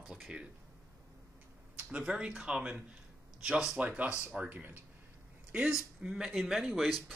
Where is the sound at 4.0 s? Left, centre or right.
Right.